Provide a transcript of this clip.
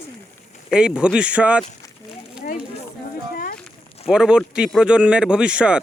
এই ভবিষ্যৎ পরবর্তী প্রজন্মের ভবিষ্যৎ।